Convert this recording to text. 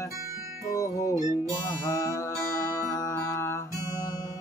Oh, why?